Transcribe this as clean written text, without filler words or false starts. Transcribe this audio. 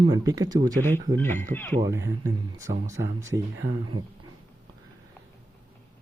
เหมือนปิกาจูจะได้พื้นหลังทุกตัวเลยฮะ 1 2 3 4 5 6